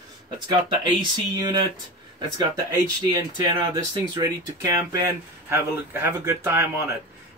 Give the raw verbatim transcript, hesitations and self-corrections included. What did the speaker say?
It's got the A C unit. It's got the H D antenna. This thing's ready to camp in. Have a look, have a good time on it.